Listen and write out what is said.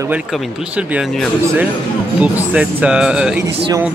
Welcome in Brussels, bienvenue à Bruxelles pour cette édition.